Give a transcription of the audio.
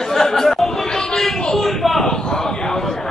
Kurwa!